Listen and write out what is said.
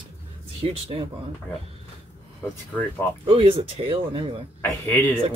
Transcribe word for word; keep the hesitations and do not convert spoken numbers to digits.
It's a huge stamp on it. Yeah. That's a great pop. Oh, he has a tail and everything. I hated it. Like.